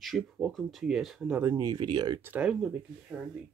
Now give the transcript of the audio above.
YouTube, welcome to yet another new video. Today I'm going to be comparing the